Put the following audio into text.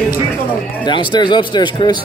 Downstairs, upstairs, Chris.